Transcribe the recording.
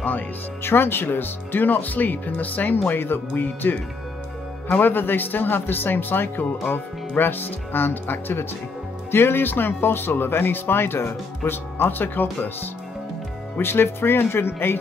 Eyes. Tarantulas do not sleep in the same way that we do. However, they still have the same cycle of rest and activity. The earliest known fossil of any spider was Attercopus, which lived 380